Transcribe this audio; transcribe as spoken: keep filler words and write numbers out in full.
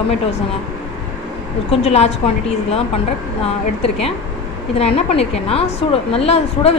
டொமேட்டோஸுங்க கொஞ்சம் லார்ஜ் குவான்டிட்டிஸில் தான் பண்ணுறேன், நான் எடுத்திருக்கேன். இதை நான் என்ன பண்ணியிருக்கேன்னா, சுட நல்லா சுட.